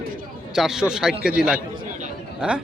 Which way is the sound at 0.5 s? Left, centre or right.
Centre.